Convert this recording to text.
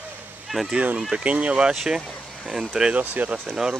Metido en un pequeño valle entre dos sierras enormes.